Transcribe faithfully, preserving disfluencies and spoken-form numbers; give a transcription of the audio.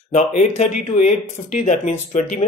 Now eight thirty to eight fifty, that means twenty minutes.